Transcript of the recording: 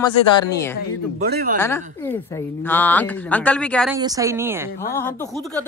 मजेदार नहीं है, ये तो बड़े वाले है ना? ये सही नहीं। हाँ, अंकल भी कह रहे हैं ये सही नहीं है। हाँ, हम तो खुद कहते।